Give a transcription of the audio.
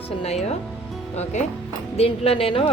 ఉన్నాయో. ఓకే, దీంట్లో నేను